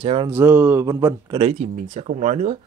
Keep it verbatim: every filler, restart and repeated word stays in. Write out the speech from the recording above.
Challenger vân vân. Cái đấy thì mình sẽ không nói nữa.